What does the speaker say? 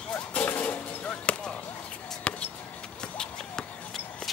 Short.